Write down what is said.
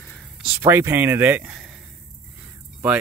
Spray painted it, but